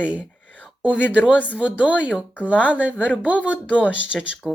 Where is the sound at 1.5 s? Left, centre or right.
Right.